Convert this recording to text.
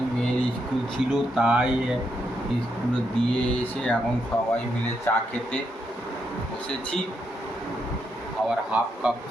মেয়ের স্কুল ছিল, তাই স্কুলে দিয়ে এসে এখন সবাই মিলে চা খেতে বসেছি। আবার হাফ কাপ।